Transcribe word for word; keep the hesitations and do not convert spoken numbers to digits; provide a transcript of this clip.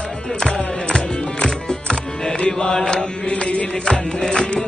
നരിവാളം വിളിയിൽ കണ്ണെറിയുന്ന.